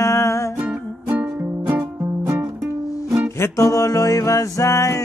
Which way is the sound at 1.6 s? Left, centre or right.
Right.